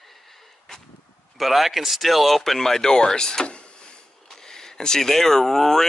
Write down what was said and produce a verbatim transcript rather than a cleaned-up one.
But I can still open my doors. And see, they were really